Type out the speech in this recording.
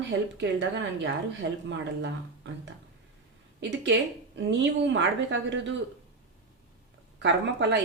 Help ಕೇಳಿದಾಗ ನನಗೆ ಯಾರೂ ಹೆಲ್ಪ್ ಮಾಡಲ್ಲ ಅಂತ. ಇದಕ್ಕೆ ನೀವು ಮಾಡಬೇಕಾಗಿರೋದು ಕರ್ಮಫಲ.